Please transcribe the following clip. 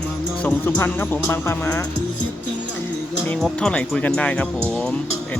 ส่งสุพรรณครับผมบางปลาม้า มีงบเท่าไหร่คุยกันได้ครับผม